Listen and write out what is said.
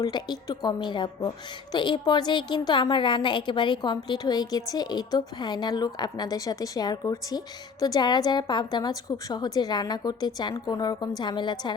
ঝোলটা একটু কমিয়ে রাখবো। তো এই পর্যায়ে কিন্তু আমার রান্না একেবারেই কমপ্লিট হয়ে গেছে। এই তো ফাইনাল লুক আপনাদের সাথে শেয়ার করছি। তো যারা যারা পাবদা মাছ খুব সহজে রান্না করতে চান কোনো রকম ঝামেলা ছাড়া,